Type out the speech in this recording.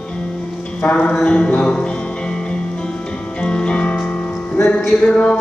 Finding love, and then give it all.